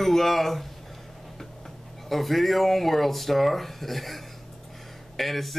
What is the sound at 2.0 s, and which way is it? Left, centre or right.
Speech, centre.